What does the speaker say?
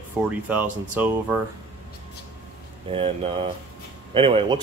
40 thousandths over. And anyway, it looks